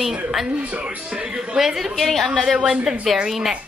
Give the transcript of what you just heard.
We ended up getting another one the very next